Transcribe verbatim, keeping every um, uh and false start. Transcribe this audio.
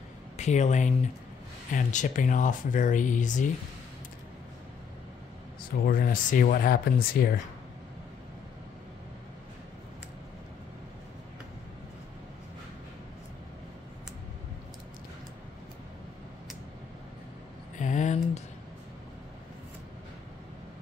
Peeling and chipping off very easy. So we're gonna see what happens here. And